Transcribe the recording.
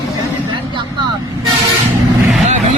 Van কি আপনার? হ্যাঁ।